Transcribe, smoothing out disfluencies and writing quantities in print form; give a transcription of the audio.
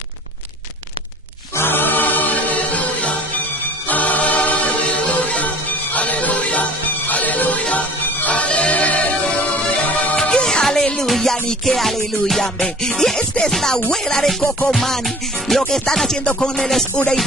Aleluya, ni qué aleluya, hombre. Y esta es la abuela de Coco Man. Lo que están haciendo con él es una.